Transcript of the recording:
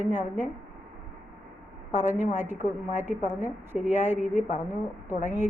അറിഞ്ഞ് പറഞ്ഞ് മാറ്റി പറഞ്ഞ് ശരിയായ രീതിയിൽ പറഞ്ഞു തുടങ്ങി.